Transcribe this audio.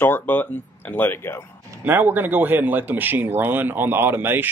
Start button and let it go. Now we're going to go ahead and let the machine run on the automation.